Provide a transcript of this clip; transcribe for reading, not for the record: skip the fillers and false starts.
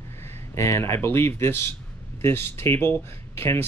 And I believe this table can